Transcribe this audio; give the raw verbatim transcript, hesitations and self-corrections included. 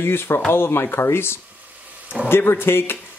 I use for all of my curries, give or take.